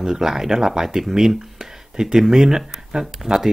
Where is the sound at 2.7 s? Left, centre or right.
Centre.